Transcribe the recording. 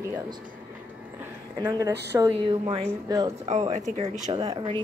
Videos. And I'm gonna show you my builds. Oh, I think I already showed that already.